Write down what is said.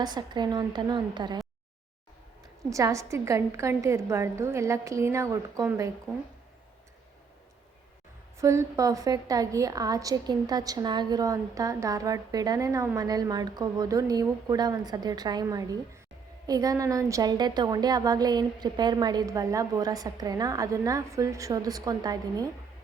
ಸಕ್ಕರೆನೋ ಅಂತಲೂ ಅಂತಾರೆ. ಜಾಸ್ತಿ ಗಂಟು ಗಂಟು ಇರಬಾರ್ದು, ಎಲ್ಲ ಕ್ಲೀನಾಗಿ ಒಡ್ಕೊಬೇಕು. ಫುಲ್ ಪರ್ಫೆಕ್ಟಾಗಿ ಆಚೆಗಿಂತ ಚೆನ್ನಾಗಿರೋ ಅಂಥ ಧಾರವಾಡ ಪೇಡನೇ ನಾವು ಮನೇಲಿ ಮಾಡ್ಕೋಬೋದು. ನೀವು ಕೂಡ ಒಂದು ಸತಿ ಟ್ರೈ ಮಾಡಿ. ಈಗ ನಾನೊಂದು ಜಲ್ಡೆ ತೊಗೊಂಡು ಆವಾಗಲೇ ಏನು ಪ್ರಿಪೇರ್ ಮಾಡಿದ್ವಲ್ಲ ಬೋರಾ ಸಕ್ಕರೆನ, ಅದನ್ನು ಫುಲ್ ಶೋಧಿಸ್ಕೊತಾ ಇದ್ದೀನಿ.